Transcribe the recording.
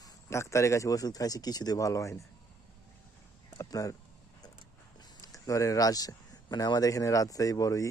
ডাক্তারের কাছে ওষুধ খাইছি, কিছুতে ভালো হয় না। আপনার ধরেন মানে আমাদের এখানে রাজশাহী বড়ই।